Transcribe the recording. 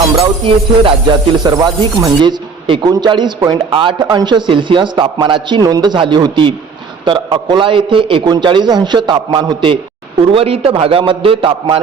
अमरावती येथे राज्यातील सर्वाधिक म्हणजेच 39.8 अंश सेल्सिअस तापमानाची नोंद झाली होती, तर अकोला येथे 39 अंश तापमान होते. उर्वरित भागामध्ये तापमान.